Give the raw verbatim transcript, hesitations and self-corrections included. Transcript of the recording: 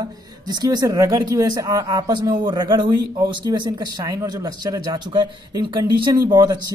जिसकी वजह से रगड़ की वजह से आ, आपस में वो रगड़ हुई और उसकी वजह से इनका शाइन और जो लस्चर है जा चुका है, लेकिन कंडीशन ही बहुत अच्छी।